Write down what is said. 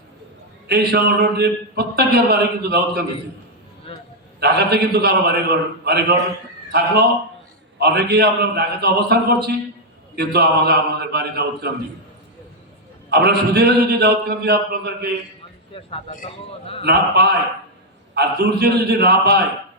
এই সংগঠনটির প্রত্যেকের বাড়ি কিন্তু দাউদকান্দিতে, ঢাকাতে কিন্তু কারো বাড়িঘর থাকলেও অনেকেই আমরা ঢাকাতে অবস্থান করছি, কিন্তু আমাদের বাড়ি দাউদকান্দি। আমরা সুদিনে যদি দাউদকান্দি আপনাদেরকে না পাই আর দুর্দিনে যদি না পাই।